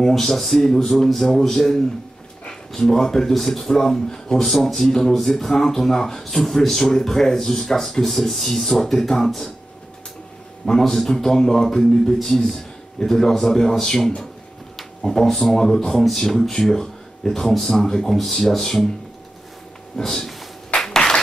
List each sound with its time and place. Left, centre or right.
0.1 s a man's voice: centre
10.7 s speech: centre
18.1 s a man's voice: centre
20.0 s speech: centre
20.8 s clapping: centre